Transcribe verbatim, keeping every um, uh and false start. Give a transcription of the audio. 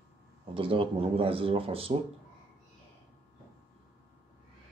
أفضل ضاغط من الريموت على زر رفع الصوت.